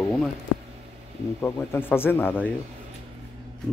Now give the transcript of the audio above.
Coluna. Não tô aguentando fazer nada. Aí eu.